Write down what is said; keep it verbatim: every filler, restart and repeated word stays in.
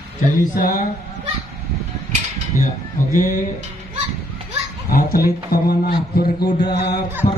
Delisa. Ya, oke. Atlet pemanah berkuda.